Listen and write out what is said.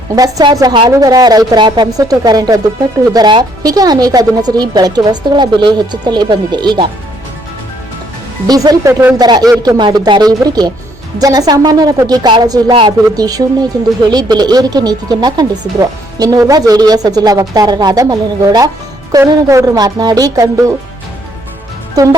Bus charge, ಹಾಲು ದರ, ರೈತರ pump set current ದುಪ್ಪಟ್ಟು ದರ, ಹೀಗೆ ಅನೇಕ ದಿನಚರಿ ಬಳಕೆ ವಸ್ತುಗಳ ಬೆಲೆ ಹೆಚ್ಚುತ್ತಲೇ ಬಂದಿದೆ. ಈಗ ಡೀಸೆಲ್, ಪೆಟ್ರೋಲ್ ದರ ಏರಿಕೆ ಮಾಡಿದ್ದಾರೆ. ಇವರಿಗೆ ಜನಸಾಮಾನ್ಯರ ಬಗ್ಗೆ ಕಾಳಜಿ ಇಲ್ಲ, ಅಭಿವೃದ್ಧಿ ಶೂನ್ಯ ಎಂದು ಹೇಳಿ ಬೆಲೆ ಏರಿಕೆ ನೀತಿಯನ್ನ ಖಂಡಿಸಿದರು. ಇನ್ನೋರ್ವ ಜೆಡಿಎಸ್ ಜಿಲ್ಲಾ ವಕ್ತಾರರಾದ ಮಲ್ಲನಗೌಡ ಕೋನನಗೌಡರು ಮಾತನಾಡಿ, ಕಂಡು ತುಂಡ.